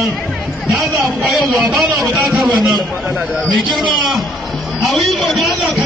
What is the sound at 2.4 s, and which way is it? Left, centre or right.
A man's voice, centre.